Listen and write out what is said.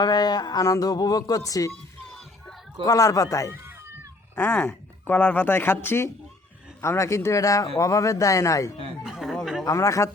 আনন্দ উপভোগ করছি কলার পাতায়। হ্যাঁ, কলার পাতায় খাচ্ছি আমরা, কিন্তু এটা অভাবের দায় নাই, আমরা খাচ্ছি।